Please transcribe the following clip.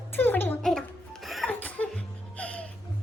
퉁 걸린 거. 여기다.